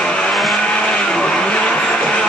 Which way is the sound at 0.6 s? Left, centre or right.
Centre.